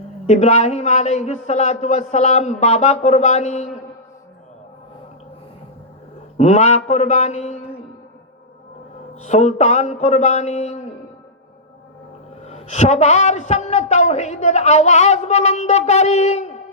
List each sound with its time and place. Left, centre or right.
0.3 s a woman's voice: left
6.3 s a woman's voice: left
9.2 s a woman's voice: left
12.5 s a woman's voice: left